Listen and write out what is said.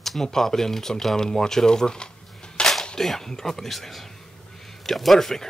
I'm gonna pop it in sometime and watch it over. Damn, I'm dropping these things. Got Butterfinger.